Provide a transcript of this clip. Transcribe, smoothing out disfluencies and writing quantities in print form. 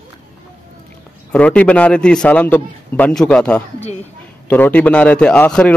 रोटी बना रही थी, सालन तो बन चुका था जी, तो रोटी बना रहे थे। आखिरी।